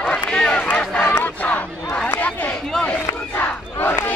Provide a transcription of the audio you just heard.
Gestión.